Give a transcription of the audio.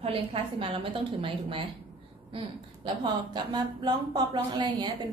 พอเรียนคลาสสิกมาเราไม่ต้องถือไมค์ถูกไหม แล้วพอกลับมาร้องป๊อปร้องอะไรอย่างเงี้ยเป็น